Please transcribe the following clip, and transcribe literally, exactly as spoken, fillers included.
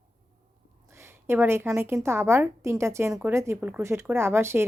এবার এখানে কিন্তু আবার তিনটা চেন করে ট্রিপল ক্রোশেট করে আবার সেই।